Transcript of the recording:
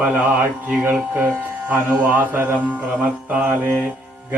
ഫലാക്ഷികൾക്ക് അനുവാസരം ക്രമത്താലെ.